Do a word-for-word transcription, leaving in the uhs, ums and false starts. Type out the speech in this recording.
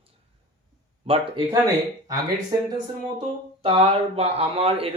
But এখানে আগের সেন্টেন্সের মতো তার বা আমার।